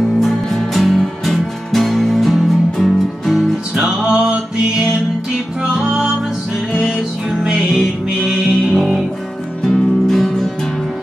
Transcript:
It's not the empty promises you made me.